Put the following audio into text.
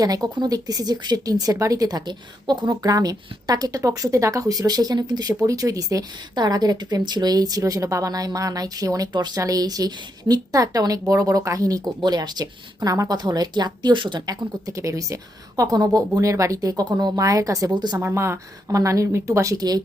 নাই। কখনো দেখতেছি যে সে টিন সেট বাড়িতে থাকে, কখনো গ্রামে। তাকে একটা টকশোতে ডাকা হয়েছিল, সেখানেও কিন্তু সে পরিচয় দিছে তার আগের একটা প্রেম ছিল, এই ছিল, ছিল, বাবা নাই মা নাই, সে অনেক টর্চালে, এই সেই মিথ্যা একটা অনেক বড় বড় কাহিনী বলে আসছে। এখন আমার কথা হলো, এর কি আত্মীয় স্বজন এখন কোত্থেকে বের হইছে? কখনো বোনের বাড়িতে, কখনো মায়ের কাছে বলতেছে আমার মা আমার নানির মৃত্যুবার্ষিকী এই।